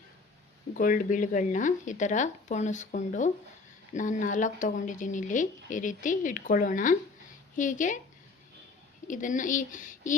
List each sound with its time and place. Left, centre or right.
0.7 s speech: left
9.0 s speech: left